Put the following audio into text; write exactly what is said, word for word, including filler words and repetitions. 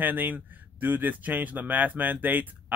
Pending due to this change in the mask mandate.